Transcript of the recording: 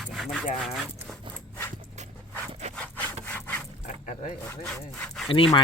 มันจะ อะไรอะไร อันนี้ไม้